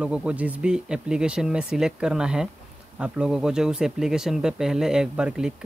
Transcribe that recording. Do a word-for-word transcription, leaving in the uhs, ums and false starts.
लोगों को जिस भी एप्लीकेशन में सिलेक्ट करना है, आप लोगों को जो उस एप्लीकेशन पे पहले एक बार क्लिक।